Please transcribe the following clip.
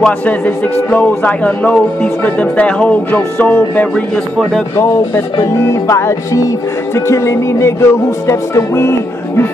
Watch as it explodes, I unload these rhythms that hold your soul. Barriers for the goal, best believe I achieve to kill any nigga who steps to weed. You.